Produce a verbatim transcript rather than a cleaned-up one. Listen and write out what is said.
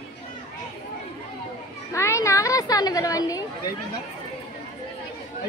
మా నాగరాజ్ సార్ని పిలవండి.